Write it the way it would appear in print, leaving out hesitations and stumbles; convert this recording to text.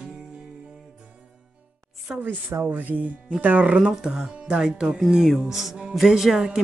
Salve, salve, internauta da iTop News. Veja quem.